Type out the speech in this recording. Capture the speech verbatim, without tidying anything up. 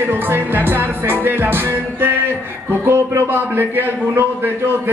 En la cárcel de la mente, poco probable que alguno de ellos.